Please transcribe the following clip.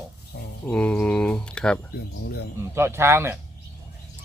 อ๋อ อืมครับ เรื่องของเรื่อง เพราะช้างเนี่ย